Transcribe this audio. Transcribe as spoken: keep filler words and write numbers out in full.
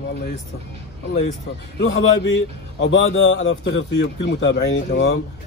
الله يستر، الله يستر. المهم حبايبي، عباده أنا بفتخر فيه بكل متابعيني، تمام.